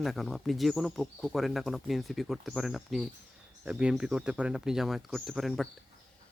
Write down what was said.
না কেন, আপনি যে কোনো পক্ষ করেন না কেন, আপনি এনসিপি করতে পারেন, আপনি বিএনপি করতে পারেন, আপনি জামায়াত করতে পারেন, বাট।